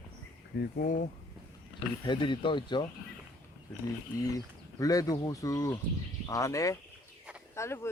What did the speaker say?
그리고 저기 배들이 떠 있죠. 저기 이 블레드 호수 안에. 나를.